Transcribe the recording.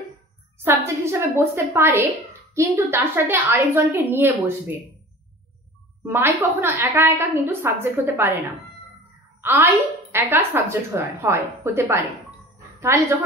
Subject হিসেবে বসতে পারে, কিন্তু তার সাথে আরেকজনকে নিয়ে বসবে। মাই কখনো একা একা কিন্তু সাবজেক্ট হতে পারে না। আই একা সাবজেক্ট হতে পারে। তাহলে যখন